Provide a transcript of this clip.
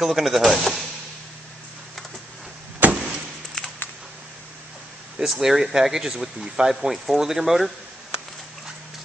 A look under the hood. This Lariat package is with the 5.4 liter motor.